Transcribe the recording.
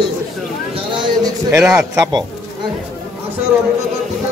এর হাত চাপো। আসার অপেক্ষা করতেছে।